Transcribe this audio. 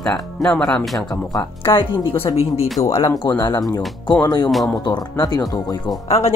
Na marami siyang kamuka. Kahit hindi ko sabihin dito, alam ko na alam nyo kung ano yung mga motor na tinutukoy ko. Ang kanyang